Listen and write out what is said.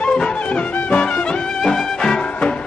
(no speech)